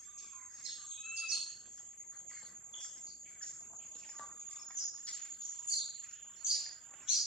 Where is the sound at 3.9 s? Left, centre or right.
Centre.